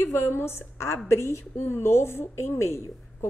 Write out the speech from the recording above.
E vamos abrir um novo e-mail.